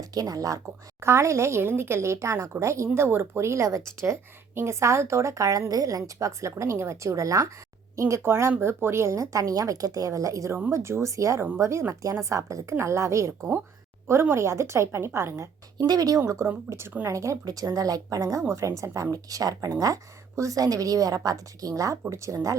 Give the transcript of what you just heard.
நல்லாயிருக்கும். காலையில் எழுந்திக்க லேட்டானால் கூட இந்த ஒரு பொரியலை வச்சுட்டு நீங்கள் சாதத்தோடு கலந்து லஞ்ச் பாக்ஸில் கூட நீங்கள் வச்சு விடலாம். நீங்கள் குழம்பு பொரியல்னு தனியாக வைக்க தேவையில்லை. இது ரொம்ப ஜூஸியாக ரொம்பவே மத்தியானம் சாப்பிட்றதுக்கு நல்லாவே இருக்கும். ஒரு முறையாவது ட்ரை பண்ணி பாருங்கள். இந்த வீடியோ உங்களுக்கு ரொம்ப பிடிச்சிருக்கும்னு நினைக்கிறேன். பிடிச்சிருந்தா லைக் பண்ணுங்கள், உங்கள் ஃப்ரெண்ட்ஸ் அண்ட் ஃபேமிலிக்கு ஷேர் பண்ணுங்கள். புதுசாக இந்த வீடியோ யாராவது பார்த்துட்ருக்கீங்களா? பிடிச்சிருந்தா.